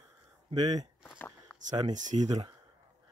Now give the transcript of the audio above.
De San Isidro.